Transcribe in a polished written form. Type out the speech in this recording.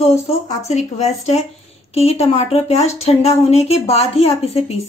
दोस्तों, आपसे रिक्वेस्ट है कि ये टमाटर और प्याज ठंडा होने के बाद ही आप इसे पीसें।